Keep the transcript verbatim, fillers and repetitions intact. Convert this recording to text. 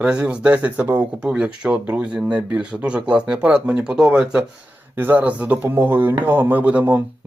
Разів з десять себе окупив, якщо, друзі, не більше. Дуже класний апарат, мені подобається. І зараз за допомогою нього ми будемо.